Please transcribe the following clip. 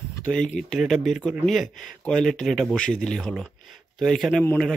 তো এই ট্রেটা বের করে নিয়ে কয়েলের ট্রেটা বসিয়ে দিলেই হলো। তো এইখানে মনে রাখ।